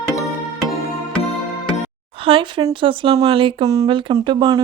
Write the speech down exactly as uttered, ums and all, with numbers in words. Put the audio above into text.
Hi friends, அஸ்ஸலாமு அலைக்கும். Welcome to Banu.